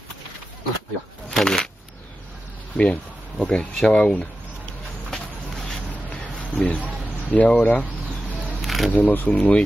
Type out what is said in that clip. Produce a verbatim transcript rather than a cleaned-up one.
Ahí va, salió. Bien, ok, ya va una. Bien, y ahora hacemos un nudito.